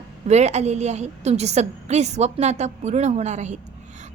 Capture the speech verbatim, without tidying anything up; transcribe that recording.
वेळ आलेली आहे. तुमची सगळी स्वप्न आता पूर्ण होणार आहेत.